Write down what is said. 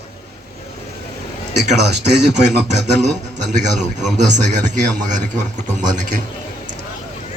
ఇక్కడ స్టేజ్ పైన పెద్దలు, తండ్రి గారు ప్రభుదాసయ్య గారికి, అమ్మగారికి, వారి కుటుంబానికి.